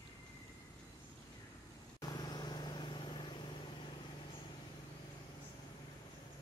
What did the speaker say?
(no speech)